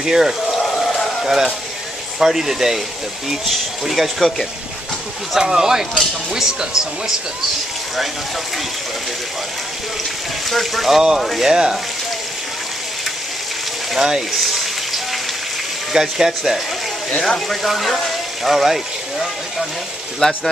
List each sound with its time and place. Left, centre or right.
0.0 s speech: centre
0.5 s a sound: centre
1.2 s speech: centre
5.3 s speech: centre
10.5 s speech: centre
11.4 s speech: centre
13.9 s speech: centre
14.3 s a sound: centre
15.9 s speech: centre
17.6 s speech: centre
20.2 s speech: centre